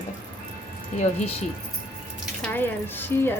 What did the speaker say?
यो हिशी. काय यार, शी यार.